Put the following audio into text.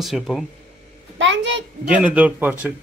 Nasıl yapalım? Bence gene dört parça.